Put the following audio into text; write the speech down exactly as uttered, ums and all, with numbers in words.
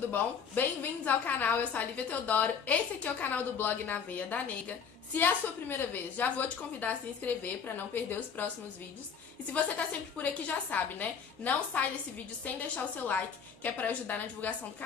Tudo bom? Bem-vindos ao canal, eu sou a Lívia Teodoro, esse aqui é o canal do blog Na Veia da Nega. Se é a sua primeira vez, já vou te convidar a se inscrever para não perder os próximos vídeos. E se você tá sempre por aqui, já sabe, né? Não sai desse vídeo sem deixar o seu like, que é para ajudar na divulgação do canal.